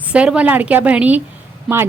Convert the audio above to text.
सर्व लाडक्या बहिणी.